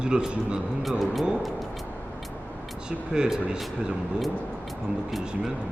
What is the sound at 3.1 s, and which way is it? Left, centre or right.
Speech, centre.